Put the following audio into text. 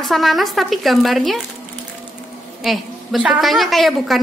Rasa nanas tapi gambarnya bentukannya kayak bukan